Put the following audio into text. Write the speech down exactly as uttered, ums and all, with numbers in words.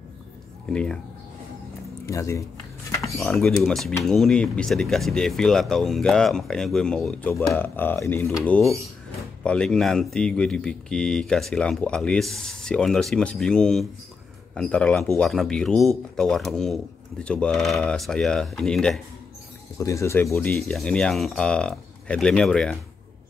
Ini ya. Ya sini. Makanya gue juga masih bingung nih bisa dikasih devil atau enggak, makanya gue mau coba uh, iniin dulu. Paling nanti gue dibikin kasih lampu alis. Si owner sih masih bingung antara lampu warna biru atau warna ungu. Nanti coba saya iniin deh, ikutin sesuai body. Yang ini yang uh, headlampnya bro ya.